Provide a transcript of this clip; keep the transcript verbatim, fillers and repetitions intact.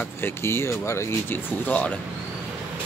Bác về ký, bác đã ghi chữ Phú Thọ đây.